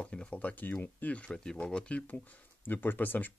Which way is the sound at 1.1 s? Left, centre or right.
Left.